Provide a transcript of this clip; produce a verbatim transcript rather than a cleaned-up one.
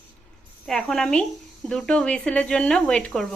তো এখন আমি দুটো হুইসেলের জন্য ওয়েট করব।